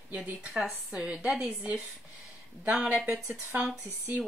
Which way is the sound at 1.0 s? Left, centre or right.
Centre.